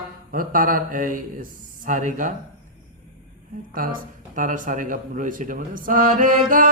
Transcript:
অর্থাৎ তারার এই সারেগা, তারার সারেগা রয়েছে এটার মধ্যে সারেগা।